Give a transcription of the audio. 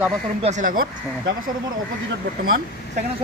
Java শ্ব'ৰুমটো আছিল আগত, Java শ্ব'ৰুমৰ অপজিটত বৰ্তমান ছেকেণ্ড।